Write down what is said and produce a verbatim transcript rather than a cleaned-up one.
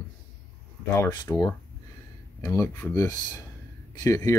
Dollar store and look for this kit here.